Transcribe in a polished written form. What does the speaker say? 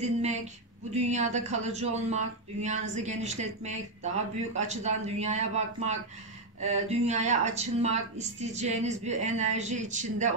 Edinmek, bu dünyada kalıcı olmak, dünyanızı genişletmek, daha büyük açıdan dünyaya bakmak, dünyaya açılmak, isteyeceğiniz bir enerji içinde.